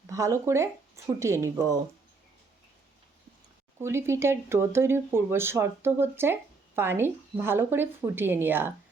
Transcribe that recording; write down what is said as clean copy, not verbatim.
ভালো করে ফুটিয়ে নিব। কুলি পিঠার ডো তৈরির পূর্ব শর্ত হচ্ছে পানি ভালো করে ফুটিয়ে নেওয়া।